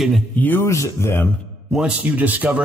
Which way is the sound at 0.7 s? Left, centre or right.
Left.